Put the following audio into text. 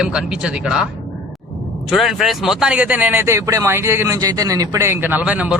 ఏం కనిపించదు ఇక్కడ. చూడండి ఫ్రెండ్స్, మొత్తానికి అయితే నేనైతే ఇప్పుడే మా ఇంటి దగ్గర నుంచి అయితే నేను ఇప్పుడే ఇంకా 40 నెంబర్.